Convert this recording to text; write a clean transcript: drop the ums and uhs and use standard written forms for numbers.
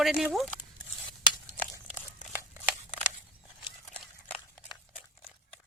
করে নেব।